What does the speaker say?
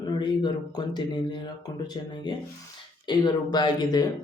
ನೋಡಿ, ಈಗ ರುಬ್ಕೊತೀನಿ ನೀರು ಹಾಕ್ಕೊಂಡು ಚೆನ್ನಾಗಿ. ಈಗ ರುಬ್ಬಾಗಿದೆ.